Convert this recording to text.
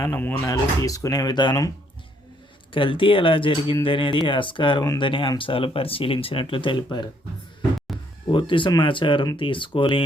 నమూనాలు తీసుకునే విధానం, కల్తీ ఎలా జరిగిందనేది ఆస్కారం ఉందనే అంశాలు పరిశీలించినట్లు తెలిపారు. పూర్తి సమాచారం తీసుకొని.